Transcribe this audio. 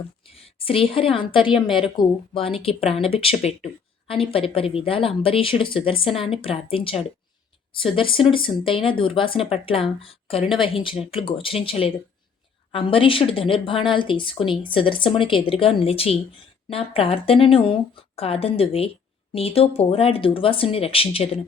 శ్రీహరి ఆంతర్యం మేరకు వానికి ప్రాణభిక్ష పెట్టు అని పరిపరి విధాల అంబరీషుడు సుదర్శనాన్ని ప్రార్థించాడు. సుదర్శనుడు సుంతైన దూర్వాసుని పట్ల కరుణ వహించినట్లు గోచరించలేదు. అంబరీషుడు ధనుర్బాణాలు తీసుకుని సుదర్శమునికి ఎదురుగా నిలిచి, నా ప్రార్థనను కాదందువే, నీతో పోరాడి దూర్వాసుని రక్షించెదను.